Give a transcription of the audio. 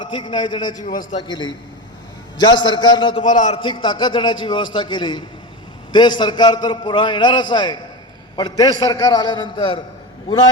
आर्थिक न्याय देण्याची व्यवस्था केली, ज्या सरकारनं तुम्हाला आर्थिक ताकद देण्याची व्यवस्था केली, ते सरकार तर पुन्हा येणारच आहे, पण ते सरकार आल्यानंतर पुन्हा.